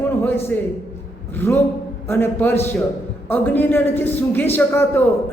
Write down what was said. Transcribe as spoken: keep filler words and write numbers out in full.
ગુણ હોય છે, રૂપ અને સ્પર્શ. અગ્નિને નથી સૂંઘી શકાતો.